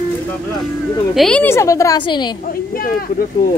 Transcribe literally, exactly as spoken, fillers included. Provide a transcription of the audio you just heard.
Ya ini sambal terasi nih. Oh iya. Pedas tuh.